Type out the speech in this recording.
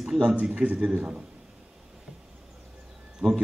L'antichrist était déjà là. Donc